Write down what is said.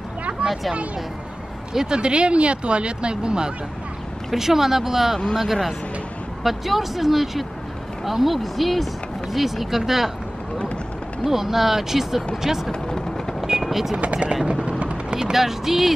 Натянутая. Это древняя туалетная бумага. Причем она была многоразовой. Подтерся, значит, мог здесь, здесь, и когда, ну, на чистых участках этим вытирали. И дожди,